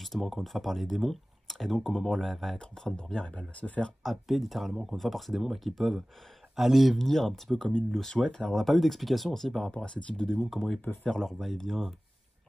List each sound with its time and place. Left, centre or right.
0.0 s speech: centre
2.6 s speech: centre
3.0 s speech: left
4.0 s speech: centre
8.5 s speech: centre
9.8 s speech: left
11.1 s speech: centre